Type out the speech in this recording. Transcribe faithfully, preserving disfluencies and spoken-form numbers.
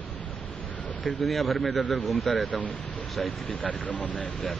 और फिर दुनिया भर में इधर उधर घूमता रहता हूँ तो साहित्य के कार्यक्रमों में इत्यादि।